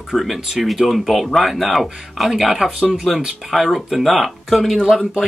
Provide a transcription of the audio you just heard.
Recruitment to be done, but right now I think I'd have Sunderland higher up than that. Coming in 11th place.